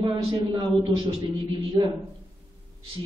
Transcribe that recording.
Va a ser la autosostenibilidad si